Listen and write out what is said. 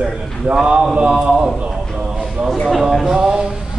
Blah, blah, blah, blah, blah, blah, blah, blah.